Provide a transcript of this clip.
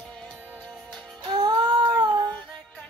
Oh.